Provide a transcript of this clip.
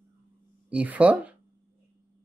E for.